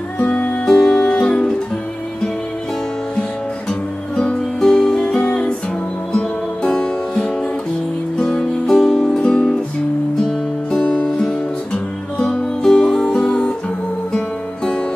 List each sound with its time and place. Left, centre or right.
0.3 s music: left
4.6 s music: centre
6.6 s music: centre
10.7 s music: left